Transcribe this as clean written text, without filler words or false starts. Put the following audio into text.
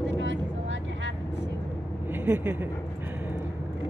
The dog is allowed to happen soon.